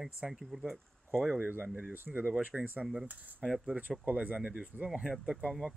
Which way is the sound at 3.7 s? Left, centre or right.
Right.